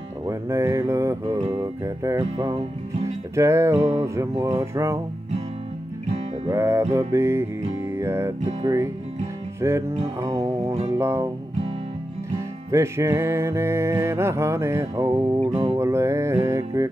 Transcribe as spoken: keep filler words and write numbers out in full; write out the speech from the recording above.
When they look at their phones, it tells them what's wrong. They'd rather be at the Creek, sitting on a log, fishing in a honey hole, no electric.